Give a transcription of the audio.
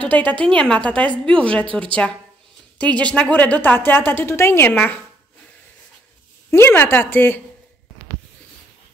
Tutaj taty nie ma, tata jest w biurze, córcia. Ty idziesz na górę do taty, a taty tutaj nie ma. Nie ma taty.